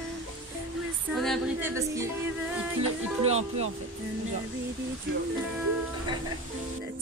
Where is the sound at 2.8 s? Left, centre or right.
Centre.